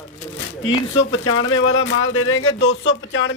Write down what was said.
395 वाला माल दे देंगे 295।